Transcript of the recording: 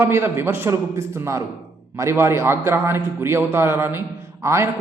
మీద విమర్శలు గుప్పిస్తున్నారు. మరి వారి ఆగ్రహానికి గురి అవుతారని ఆయనకు.